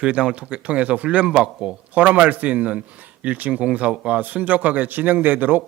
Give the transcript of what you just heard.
교회당을 통해서 훈련받고 포럼할 수 있는 1층 공사가 순적하게 진행되도록.